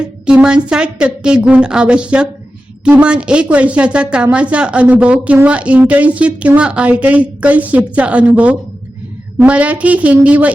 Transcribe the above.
किमान 60% गुण आवश्यक. किमान एक वर्षाचा कामाचा अनुभव किंवा इंटर्नशिप किंवा आर्टिकलशिपचा अनुभव. मराठी, हिंदी व